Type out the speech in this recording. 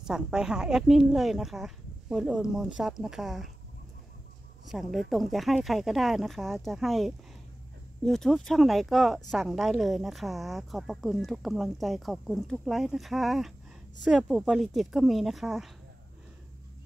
สั่งไปหาแอดมินเลยนะคะมนโอนมนซับนะคะ สั่งโดยตรงจะให้ใครก็ได้นะคะ จะให้ YouTube ช่องไหนก็สั่งได้เลยนะคะ ขอบพระคุณทุกกำลังใจขอบคุณทุกไลค์นะคะ เสื้อปู่ปริจิตก็มีนะคะ